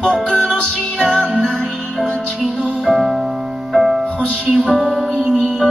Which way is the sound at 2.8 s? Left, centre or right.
Centre.